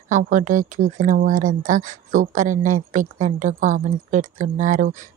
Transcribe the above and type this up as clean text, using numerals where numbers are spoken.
ఆ ఫొటోస్ చూసిన వారంతా super and nice pics అంటూ కామెంట్స్ పెడుతున్నారు.